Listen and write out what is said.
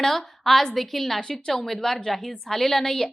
आज देखील नाशिकचा उमेदवार जाहीर झालेला नाहीये.